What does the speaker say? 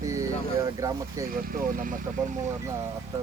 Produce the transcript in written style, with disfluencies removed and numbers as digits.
ಗ್ರಾಮಕ್ಕೆ ಇವತ್ತು ನಮ್ಮ ಸಬಲ್ ಮೂವರ್ನ ಹಸ್ತ.